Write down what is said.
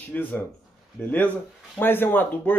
Utilizando, beleza? Mas é um adubo.